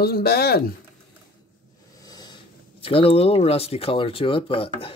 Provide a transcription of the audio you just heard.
Wasn't bad. It's got a little rusty color to it, but